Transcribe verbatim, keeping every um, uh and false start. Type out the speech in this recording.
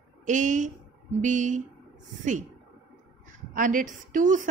A B C and its two